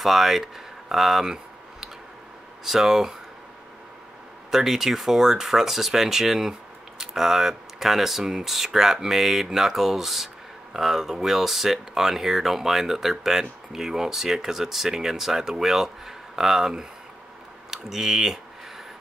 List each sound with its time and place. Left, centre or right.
0.0 s speech: centre
2.6 s speech: centre
4.5 s speech: centre